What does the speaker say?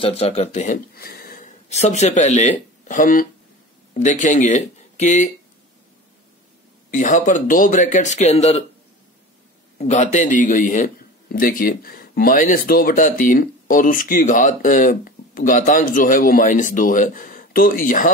चर्चा करते हैं। सबसे पहले हम देखेंगे कि यहां पर दो ब्रैकेट्स के अंदर घातें दी गई हैं। देखिए -2/3 और उसकी घातांक जो है वो -2 है। तो यहां